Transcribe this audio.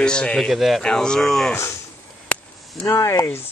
Look at that. Owls are dead. Nice.